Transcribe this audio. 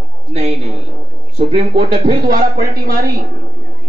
नहीं नहीं, supreme court ने फिर दोबारा पलटी मारी।